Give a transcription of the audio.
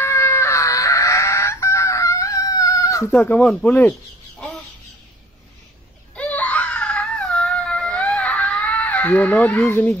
Sita, come on, pull it. You have not used any